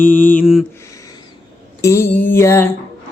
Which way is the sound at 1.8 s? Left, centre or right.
Centre.